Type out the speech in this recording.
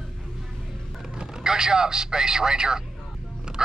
Good job, Space Ranger.